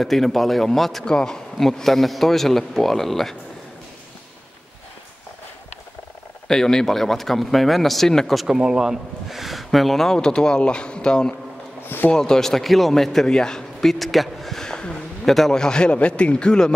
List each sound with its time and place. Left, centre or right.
0.0 s speech: centre
1.0 s speech: centre
6.4 s speech: centre
8.5 s speech: centre
10.1 s a man's voice: centre